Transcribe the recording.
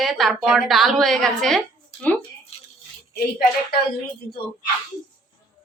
তারপর ডাল হয়ে গেছে। এই প্যাকেটটা ওই ঝুড়িতে তো।